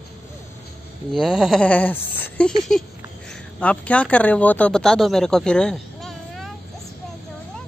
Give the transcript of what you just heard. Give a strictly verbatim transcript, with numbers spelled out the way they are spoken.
Yes. आप क्या कर रहे हो वो तो बता दो मेरे को फिर।